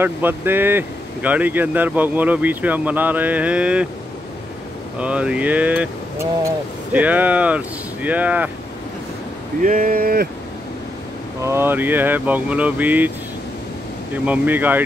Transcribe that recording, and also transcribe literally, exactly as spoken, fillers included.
Birthday गाड़ी के अंदर बोगमालो बीच में हम मना रहे हैं। और ये चीयर्स, या ये और ये है बोगमालो बीच। ये मम्मी का।